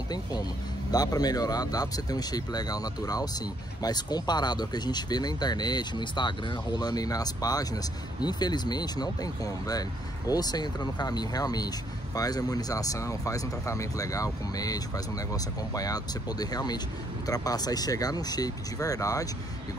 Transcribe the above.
Tem como. Dá pra melhorar, dá pra você ter um shape legal natural, sim. Mas comparado ao que a gente vê na internet, no Instagram, rolando aí nas páginas, infelizmente não tem como, velho. Ou você entra no caminho realmente, faz harmonização, faz um tratamento legal com o médico, faz um negócio acompanhado pra você poder realmente ultrapassar e chegar num shape de verdade.